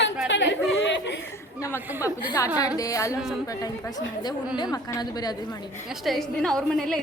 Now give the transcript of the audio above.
ನಮ್ಮ ಅಕ್ಕ ಪಾಪ ಜೊತೆ ಆಟ ಆಡಿದೆ, ಅಲ್ಲೊಂದು ಸ್ವಲ್ಪ ಟೈಮ್ ಪಾಸ್ ಮಾಡಿದೆ, ಉಂಡೆ, ಮಕ್ಕನದು ಬೇರೆ ಅದೇ ಮಾಡಿದ್ದೆ. ಅಷ್ಟೇ. ಇಷ್ಟು ದಿನ ಅವ್ರ ಮನೆಯಲ್ಲೇ.